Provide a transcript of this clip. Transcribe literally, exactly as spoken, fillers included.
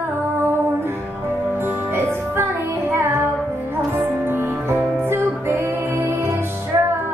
It's funny how we also need to be strong.